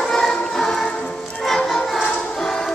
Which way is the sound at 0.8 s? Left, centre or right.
Centre.